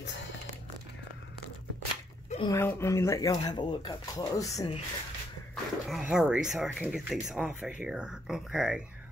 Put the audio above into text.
Well, let me let y'all have a look up close, and I'll hurry so I can get these off of here. Okay.